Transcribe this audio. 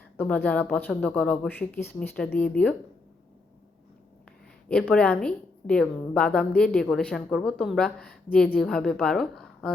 তোমরা যারা পছন্দ করো অবশ্যই কিশমিশটা দিয়ে দিও। এরপরে আমি বাদাম দিয়ে ডেকোরেশন করব, তোমরা যে যেভাবে পারো।